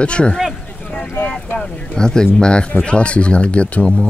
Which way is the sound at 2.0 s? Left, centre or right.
Centre.